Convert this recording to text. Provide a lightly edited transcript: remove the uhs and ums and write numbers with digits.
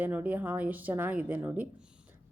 ನೋಡಿ. ಹಾಂ, ಎಷ್ಟು ಚೆನ್ನಾಗಿದೆ ನೋಡಿ.